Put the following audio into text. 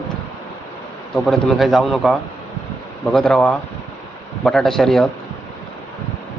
तोपर्यंत तुम्ही काही जाऊ नका, बघत राहा बटाटा शर्यत.